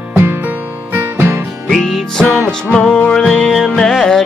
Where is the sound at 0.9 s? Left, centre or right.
Right.